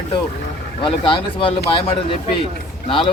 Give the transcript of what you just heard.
వాళ్ళు కాంగ్రెస్ వాళ్ళు మాయమాటలు చెప్పి 4.